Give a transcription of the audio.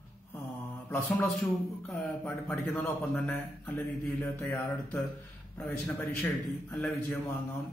Plus 1 plus 2 പഠിക്കുന്നതിനൊപ്പം തന്നെ നല്ല രീതിയിൽ തയ്യാറെടുത്ത് പ്രവേശന പരീക്ഷ എഴുതി നല്ല വിജയം വാങ്ങാൻ.